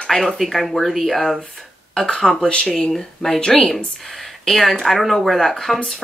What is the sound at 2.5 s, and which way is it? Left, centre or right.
Speech, left.